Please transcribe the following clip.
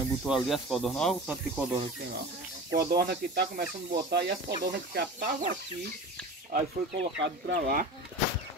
Botou ali as codornas, olha o tanto de codorna que tem lá. Codorna que tá começando a botar e as codornas que já estavam aqui, aí foi colocado pra lá.